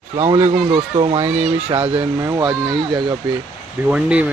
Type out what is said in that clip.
अस्सलाम दोस्तों, my name is Shahzain. मैं हूँ आज नई जगह पे भिवंडी में।